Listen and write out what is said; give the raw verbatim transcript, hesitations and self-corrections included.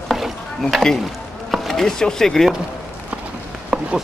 Não queime. Esse é o segredo de você.